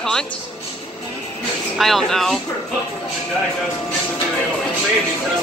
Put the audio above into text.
Cunt? I don't know.